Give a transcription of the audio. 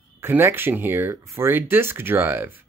connection here for a disk drive.